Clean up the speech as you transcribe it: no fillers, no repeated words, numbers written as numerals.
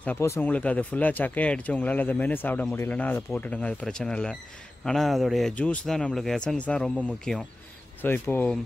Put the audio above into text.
Suppose உங்களுக்கு அது ஃபுல்லாக சக்கையாகிடுச்சு, உங்களால் அதை மென்று சாப்பிட முடியலன்னா அதை போட்டுடுங்க, அது பிரச்சனை இல்லை. ஆனால் அதோடைய ஜூஸ் தான் நம்மளுக்கு எசன்ஸ் தான் ரொம்ப முக்கியம். ஸோ இப்போது